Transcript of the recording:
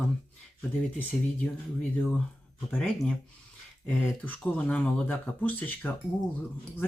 Подивитися відео попереднє. Тушкована молода капусточка у